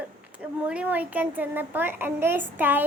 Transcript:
മുടി മുറിക്കാൻ ചെന്നപ്പോൾ എന്റെ സ്റ്റൈൽ.